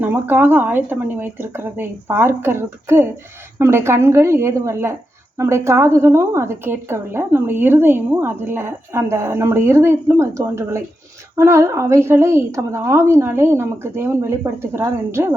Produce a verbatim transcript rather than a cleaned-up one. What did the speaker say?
நமக்காக ஆயத்தம் பண்ணி வைத்திருக்கிறதை பார்க்கறதுக்கு நம்முடைய கண்கள் ஏதுவல்ல, நம்முடைய காதுகளும் அதை கேட்கவில்லை, நம்முடைய இருதயமும் அதில் அந்த நம்முடைய இருதயத்திலும் அது தோன்றவில்லை. ஆனால் அவைகளை தமது ஆவியினாலே நமக்கு தேவன் வெளிப்படுத்துகிறார் என்று.